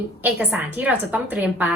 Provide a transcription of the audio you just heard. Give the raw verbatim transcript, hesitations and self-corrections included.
เอกสารที่เราจะต้องเตรียมไป